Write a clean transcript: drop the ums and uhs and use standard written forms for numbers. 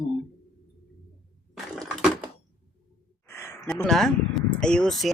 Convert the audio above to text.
Na, ayusin.